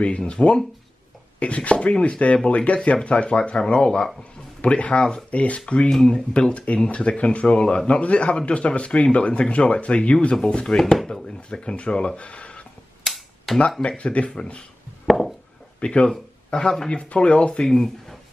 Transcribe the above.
Reasons. One, it's extremely stable, it gets the advertised flight time and all that, but it has a screen built into the controller. Not does it just have a screen built into the controller, it's a usable screen built into the controller. And that makes a difference. Because you've probably all seen